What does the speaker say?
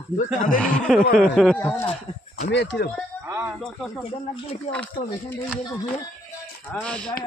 আমি যাচ্ছি। কেদারনাথ গেলে কি অবস্থা হবে? এখান থেকে যেরকম হয়ে।